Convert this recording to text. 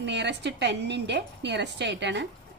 Nearest 10-ന്റെ nearest ആയിട്ടാണ്.